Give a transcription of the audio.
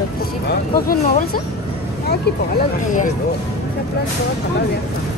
¿Cojo una bolsa? Aquí, póngala. Ya.